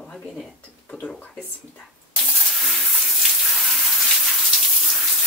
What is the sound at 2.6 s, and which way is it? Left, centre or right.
Water tap, centre.